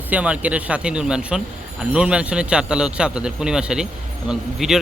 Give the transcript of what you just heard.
মার্কেটের সাথেই নূর ম্যানশন, আর নূর ম্যানশনের চারতলা হচ্ছে আপনাদের পূর্ণিমা শাড়ি। এবং ভিডিওর।